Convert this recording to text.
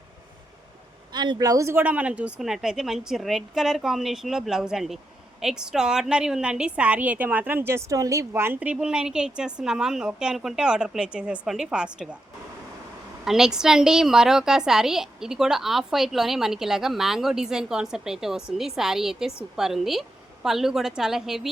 And blouse కూడా మనం చూసుకున్నట్లయితే మంచి రెడ్ కలర్ కాంబినేషన్లో బ్లౌజ్ అండి. ఎక్స్ట్రా ఆర్డినరీ ఉందండి శారీ అయితే మాత్రం. Just only 1999కే ఇచ్చేస్తున్నామా. ఓకే అనుకుంటే ఆర్డర్ ప్లేస్ చేసేసుకోండి ఫాస్ట్గా. నెక్స్ట్ అండి, మరొక శారీ. ఇది కూడా ఆఫ్ వైట్లోనే మనకి ఇలాగా mango design concept అయితే వస్తుంది. శారీ అయితే సూపర్ ఉంది. పళ్ళు కూడా చాలా హెవీ.